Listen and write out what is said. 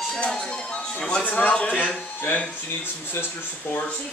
She wants some help, Jen. Jen, she needs some sister support.